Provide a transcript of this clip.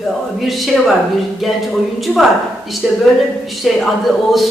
Bir şey var, bir genç oyuncu var. İşte böyle bir şey, adı Oğuz.